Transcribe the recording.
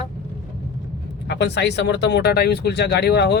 आपण साई समर्थ motor driving स्कूलच्या गाडीवर आहोत.